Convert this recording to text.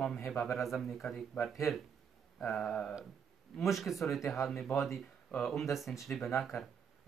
है। बाबर आज़म ने कल एक बार फिर मुश्किल सूरत हाल में बहुत ही उम्दा सेंचुरी बनाकर।